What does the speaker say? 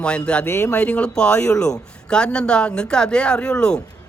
എന്ത് അതേമാതിരി നിങ്ങൾ പായുള്ളൂ. കാരണം എന്താ, നിങ്ങൾക്ക് അതേ അറിയുള്ളൂ.